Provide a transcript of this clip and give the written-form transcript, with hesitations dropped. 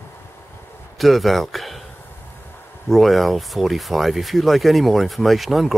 Dervalk Royale 45. If you'd like any more information, I'm